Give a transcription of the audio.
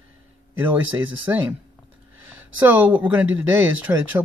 It always stays the same. So what we're going to do today is try to